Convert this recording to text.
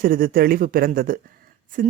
சிறிது தெளிவு பிறந்தது.